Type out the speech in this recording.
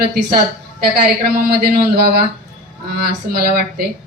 प्रतिसाद त्या कार्यक्रमामध्ये नोंदवावा असं मला वाटतंय.